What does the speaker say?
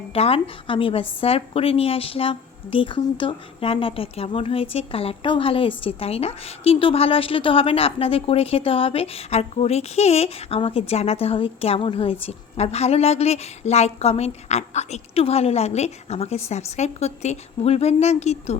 ডান, আমি এবার সার্ভ করে নিয়ে আসলাম। দেখুন তো রান্নাটা কেমন হয়েছে, কালারটাও ভালো এসছে, তাই না? কিন্তু ভালো আসলে তো হবে না, আপনাদের করে খেতে হবে, আর করে খেয়ে আমাকে জানাতে হবে কেমন হয়েছে। আর ভালো লাগলে লাইক, কমেন্ট, আর একটু ভালো লাগলে আমাকে সাবস্ক্রাইব করতে ভুলবেন না কিন্তু।